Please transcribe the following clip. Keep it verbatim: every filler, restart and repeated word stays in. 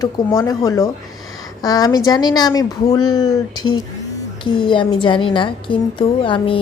মনে হলো। আমি জানি না আমি ভুল ঠিক কি আমি জানি না, কিন্তু আমি।